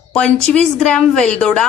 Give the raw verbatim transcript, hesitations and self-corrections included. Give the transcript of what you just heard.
पंचवीस ग्रॅम वेलदोडा.